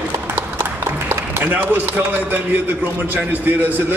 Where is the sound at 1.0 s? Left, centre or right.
Right.